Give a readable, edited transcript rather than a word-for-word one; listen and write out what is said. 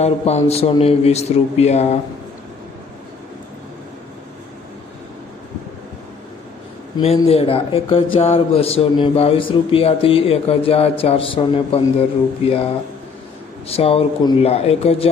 520 રૂપિયા. મેંદરડા 1222 રૂપિયાથી 1415 રૂપિયા. સાવરકુંડલા 1000.